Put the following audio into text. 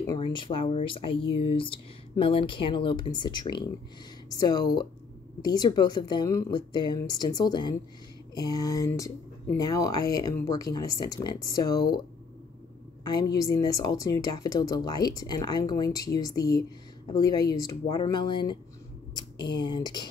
Orange flowers, I used melon, cantaloupe, and citrine. So these are both of them with them stenciled in, and now I am working on a sentiment. So I'm using this Altenew Daffodil Delight, and I'm going to use the, I believe I used watermelon and